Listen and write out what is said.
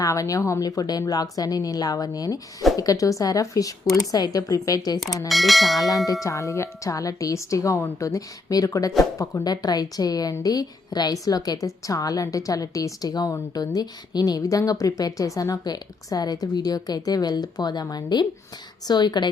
Lavanya homely food and blogs అని, నేను లావణ్య అని. ఇక్కడ చూసారా, ఫిష్ పులుసు అయితే ప్రిపేర్ చేశానండి. చాలా అంటే చాలా చాలా టేస్టీగా ఉంటుంది. మీరు కూడా తప్పకుండా ట్రై చేయండి. రైస్లోకి అయితే చాలా అంటే చాలా టేస్టీగా ఉంటుంది. నేను ఏ విధంగా ప్రిపేర్ చేశానో ఒకసారి అయితే వీడియోకి అయితే వెళ్ళిపోదామండి. సో ఇక్కడ.